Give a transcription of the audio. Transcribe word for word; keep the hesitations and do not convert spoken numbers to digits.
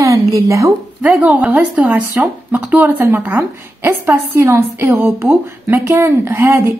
للهو. Wagon restauration، مقطورة المطعم. Espace silence et repos، مكان هادئ.